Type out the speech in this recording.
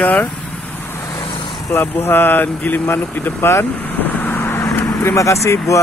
Pelabuhan Gilimanuk di depan. Terima kasih buat